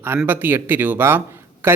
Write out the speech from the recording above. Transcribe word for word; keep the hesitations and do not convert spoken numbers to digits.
അൻപത്തിയെട്ട് രൂപ.